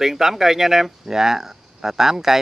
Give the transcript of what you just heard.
Tiền 8 cây nha anh em. Dạ, là 8 cây.